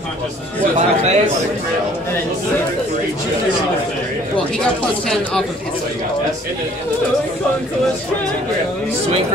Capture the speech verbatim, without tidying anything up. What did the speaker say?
Final phase. Well, he got plus ten off of his. Swing.